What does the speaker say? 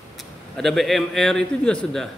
Ada BMR itu juga sudah.